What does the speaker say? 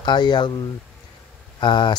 Kayang